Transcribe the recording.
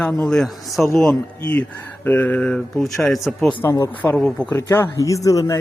Глянули салон і, получається, по стану лакофарбового покриття, їздили нею.